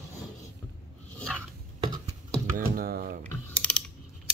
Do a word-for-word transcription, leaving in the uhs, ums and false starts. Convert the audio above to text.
And then uh,